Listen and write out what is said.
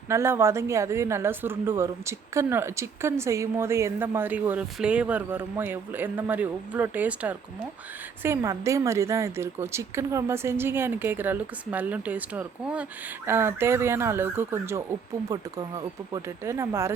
நல்லா வதங்கி அதுவே நல்லா சுருண்டு வரும். சிக்கன் செய்யும் போது எந்த மாதிரி ஒரு ஃப்ளேவர் வருமோ, எந்த மாதிரி எவ்வளோ டேஸ்ட்டாக இருக்குமோ சேம் அதே மாதிரி தான் இது இருக்கும். சிக்கன் குழம்பா செஞ்சீங்கன்னு கேட்குற அளவுக்கு ஸ்மெல்லும் டேஸ்ட்டும் இருக்கும். தேவையான அளவுக்கு கொஞ்சம் உப்பும் போட்டுக்கோங்க. உப்பு போட்டுட்டு நம்ம